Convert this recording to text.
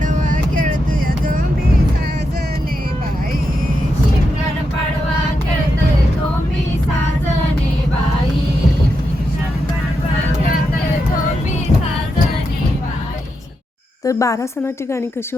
खेळतोय झोंबी साजने बाई. शिंगण पाडवा खेळतोय झोंबी साजने बाई. शिंगण पाडवा खेळतोय झोंबी साजने बाई. तर 12 सणाची गाणी कशी